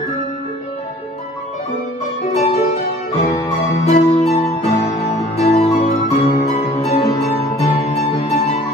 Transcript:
(no speech)